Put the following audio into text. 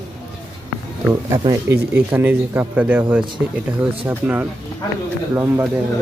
তো আপনার এই যে এখানে যে কাপটা দেওয়া হয়েছে, এটা হচ্ছে আপনার লম্বা দেওয়া।